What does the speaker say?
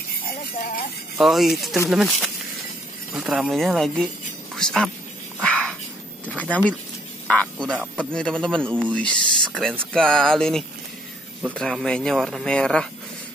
Oh, itu teman-teman. Ultramannya lagi push up. Ah, coba kita ambil. Aku dapat nih teman-teman. Wih, keren sekali nih. Ultramannya warna merah.